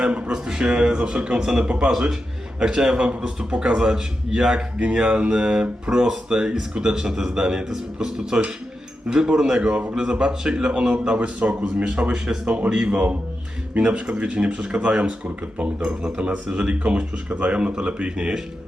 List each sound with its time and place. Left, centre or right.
0.0 s a man's voice: right
1.9 s a man's voice: centre
4.8 s a man's voice: right
9.6 s a man's voice: right
11.3 s speech: right
12.1 s a man's voice: centre
12.9 s a man's voice: right; by 16.2 s centre
16.2 s speech: right